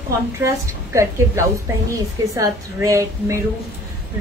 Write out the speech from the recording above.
Contrast करके blouse पहनिए इसके साथ, रेड, मेरून।